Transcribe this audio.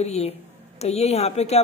ये तो ये यहाँ पे क्या।